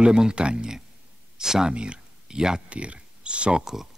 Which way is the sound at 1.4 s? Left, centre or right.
Centre.